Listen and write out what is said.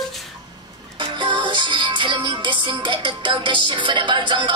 Telling me this and that, the third, that shit for the birds I'm.